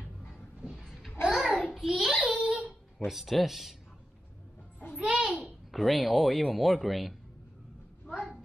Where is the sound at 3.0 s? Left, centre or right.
Centre.